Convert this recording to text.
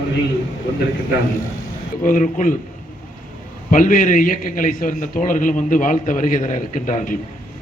அவர்கள் வந்திருக்கின்றார்கள். அதற்குள் பல்வேறு இயக்கங்களை சேர்ந்த தோழர்களும் வந்து வாழ்த்த வருகை தர இருக்கின்றார்கள்.